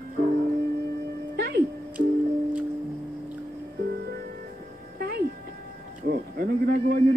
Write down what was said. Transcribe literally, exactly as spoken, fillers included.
Tay! Tay! Oh, anong ginagawa niyo?